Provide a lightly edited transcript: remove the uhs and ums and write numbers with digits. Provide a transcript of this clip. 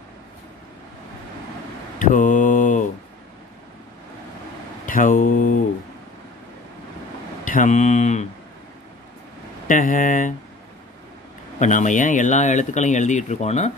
To, டௌ, டம், டஹ. இப்போ நாம் ஏன் எல்லா எழுத்துக்களையும் எழுதிட்டு இருக்கோம்னா,